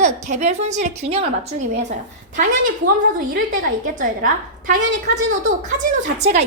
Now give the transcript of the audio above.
개별 손실의 균형을 맞추기 위해서요. 당연히 보험사도 잃을 때가 있겠죠, 얘들아. 당연히 카지노도 카지노 자체가.